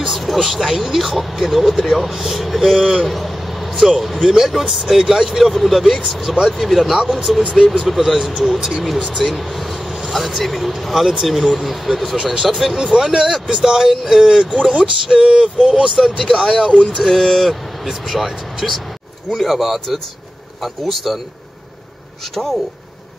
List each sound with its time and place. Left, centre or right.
0.1 s speech: centre
2.8 s speech: centre
12.7 s speech: centre
16.7 s a sound: centre
17.0 s speech: centre
22.3 s speech: centre